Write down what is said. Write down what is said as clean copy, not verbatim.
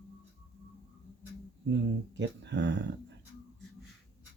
175